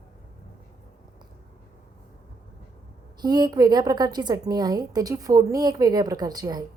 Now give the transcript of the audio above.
ही एक वेगळ्या प्रकारची चटणी आहे, त्याची फोडणी एक वेगळ्या प्रकारची आहे.